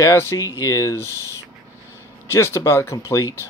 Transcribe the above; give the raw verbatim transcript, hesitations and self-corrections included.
Chassis is just about complete.